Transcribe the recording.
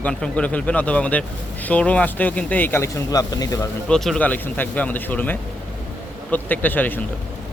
Confirm করে ফেলবেন, অথবা আমাদের শোরুম আসলেও কিন্তু এই কালেকশনগুলো আপনারা নিতে পারবেন। প্রচুর কালেকশন থাকবে আমাদের শোরুমে, প্রত্যেকটা শাড়ি সুন্দর।